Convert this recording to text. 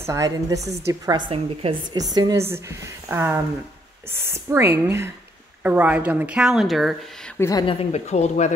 Side, and this is depressing because as soon as spring arrived on the calendar, we've had nothing but cold weather.